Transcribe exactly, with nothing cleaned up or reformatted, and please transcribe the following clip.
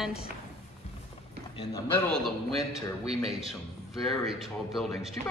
In the middle of the winter, we made some very tall buildings. Do you